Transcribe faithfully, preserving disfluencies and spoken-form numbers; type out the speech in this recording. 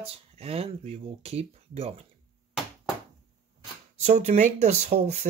And we will keep going. So to make this whole thing